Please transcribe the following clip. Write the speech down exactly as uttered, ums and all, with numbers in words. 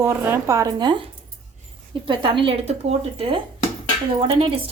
போடுறேன் பாருங்கள். இப்போ தண்ணியில் எடுத்து போட்டுட்டு இதை உடனே.